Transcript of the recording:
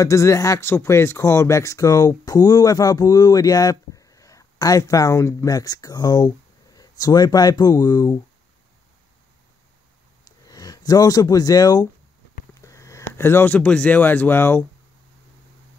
There's an actual place called Mexico. Peru, I found Peru, and yep, I found Mexico. It's right by Peru. There's also Brazil. There's also Brazil as well.